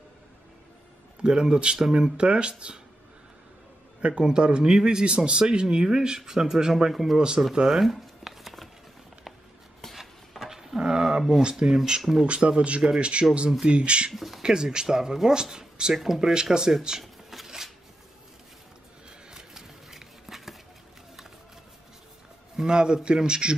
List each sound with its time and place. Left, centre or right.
1.2 s speech: centre
2.1 s speech: right
4.2 s speech: right; by 7.2 s centre
7.2 s speech: centre
7.6 s shuffling cards: centre
10.5 s roaring cats: centre
10.8 s speech: centre; by 14.1 s right
14.1 s speech: centre
14.4 s speech: centre
15.9 s speech: centre
16.2 s speech: centre
17.0 s shuffling cards: centre
19.0 s a sound: centre
22.6 s speech: centre